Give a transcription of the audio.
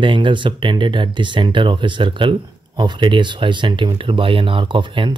The angle subtended at the center of a circle of radius 5 cm by an arc of length.